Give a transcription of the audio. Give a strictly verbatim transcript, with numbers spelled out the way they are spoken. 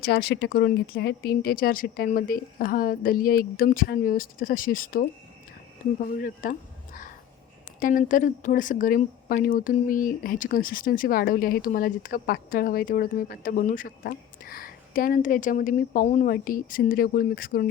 चार शिट्ट्या करून घेतल्या आहेत. तीन ते चार शिट्ट्यांमध्ये हा दलिया एकदम छान व्यवस्थित असा शिजतो, तुम्ही पाहू शकता. त्यानंतर थोडंसं गरम पाणी ओतून मी ह्याची कन्सिस्टन्सी वाढवली आहे. तुम्हाला जितकं पातळ हवं आहे तेवढं तुम्ही पातळ बनवू शकता. त्यानंतर याच्यामध्ये मी पाऊण वाटी सेंद्रिय गूळ मिक्स करून.